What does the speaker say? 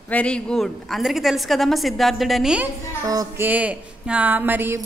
Very good, అందరికీ తెలుసు కదమ్మా సిద్ధార్థుడని. ఓకే, మరి.